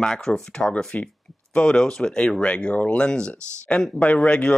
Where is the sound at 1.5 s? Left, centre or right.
Centre.